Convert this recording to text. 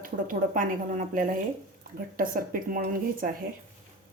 थोडं थोडं पाणी घालून आपल्याला हे घट्टसर पीठ मळून घ्यायचं आहे.